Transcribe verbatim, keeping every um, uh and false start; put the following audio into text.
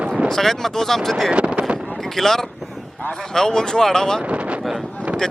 सगळ्यात महत्त्वाचं आमचं ते आहे की खिलार हा वंश वाढावा. बरोबर.